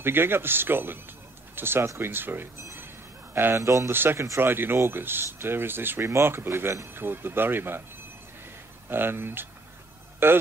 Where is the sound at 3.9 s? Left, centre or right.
Right.